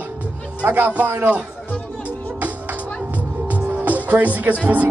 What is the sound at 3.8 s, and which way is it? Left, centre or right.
Music, right.